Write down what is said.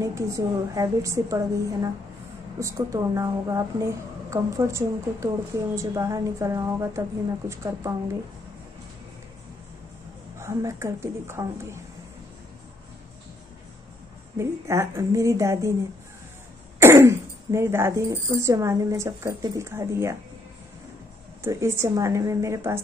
की जो हैबिट से पड़ गई है ना, उसको तोड़ना होगा। अपने कंफर्ट जोन को तोड़ के मुझे बाहर निकलना होगा, तभी मैं कुछ कर पाऊँगी। हाँ, मैं करके दिखाऊंगी। मेरी दादी ने उस ज़माने में जब करके दिखा दिया, तो इस ज़माने में मेरे पास।